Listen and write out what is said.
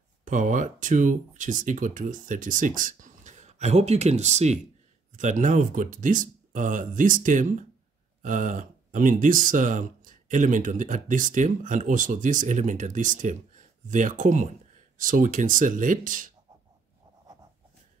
Power 2, which is equal to 36. I hope you can see that now we've got this term, this element at this term, and also this element at this term. They are common. So we can say let